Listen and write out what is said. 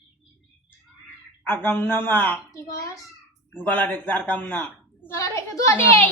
আকাম না মা। কি কস? গলা দেখতে আর কাম না। গলা রেখে দোয়া দে।